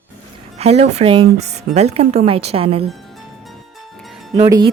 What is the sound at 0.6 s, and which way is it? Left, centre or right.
A woman's voice, right.